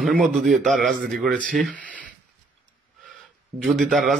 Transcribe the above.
মধ্য দিয়ে তার রাজনীতি করেছি। যদি তার